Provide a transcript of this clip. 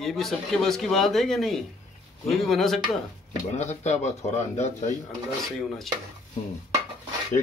ये भी सबके बस की बात है कि नहीं? कोई भी बना सकता? बना सकता है, बस थोड़ा अंदाज चाहिए। अंदाज सही होना चाहिए। एक।